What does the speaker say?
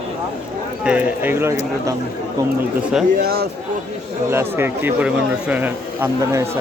এগুলোর কিন্তু দাম কম বলতেছে। আজকে কি পরিমাণ রসুনের আমদানি হয়েছে।